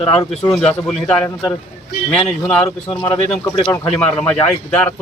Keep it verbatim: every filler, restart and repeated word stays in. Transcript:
तर आरोपी सोडून देऊ असं बोलून इथं आल्यानंतर मॅनेज होऊन आरोपी समोर मला बेदम कपडे काढून खाली मारलं. माझी आई दारात.